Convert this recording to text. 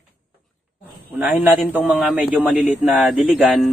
Unahin natin tong mga medyo maliliit na diligan.